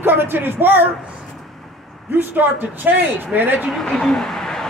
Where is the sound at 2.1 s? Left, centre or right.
Right.